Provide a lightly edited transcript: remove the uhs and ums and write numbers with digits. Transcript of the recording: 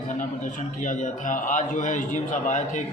धरना प्रदर्शन किया गया था। आज जो है एसडीएम साहब आए थे।